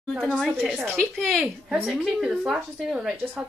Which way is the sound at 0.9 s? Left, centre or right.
Centre.